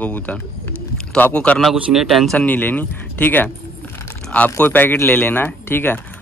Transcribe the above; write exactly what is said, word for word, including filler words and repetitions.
कबूतर। तो आपको करना कुछ नहीं है, टेंशन नहीं लेनी, ठीक है। आपको पैकेट ले लेना है, ठीक है।